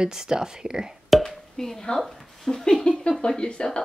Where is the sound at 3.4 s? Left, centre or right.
Left.